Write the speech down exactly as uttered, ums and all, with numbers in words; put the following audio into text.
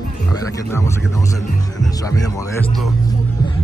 A ver, aquí andamos, aquí andamos en, en el Swami de Modesto.